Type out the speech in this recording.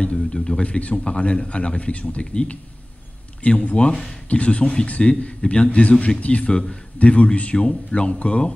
De réflexion parallèle à la réflexion technique. Et on voit qu'ils se sont fixés, eh bien, des objectifs d'évolution, là encore.